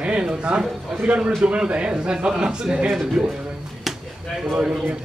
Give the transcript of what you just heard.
Hand, huh? I could've gotten rid of Domain with the hand. I had nothing else in the hand to do anything.